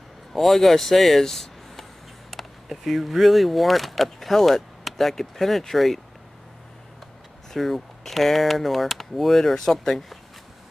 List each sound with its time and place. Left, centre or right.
0.3 s speech: centre
7.5 s speech: centre